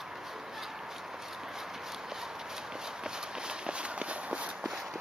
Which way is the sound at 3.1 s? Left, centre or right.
Right.